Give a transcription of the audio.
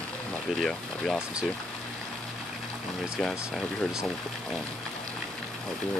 My video, that'd be awesome too. Anyways, guys, I hope you heard this. I hope you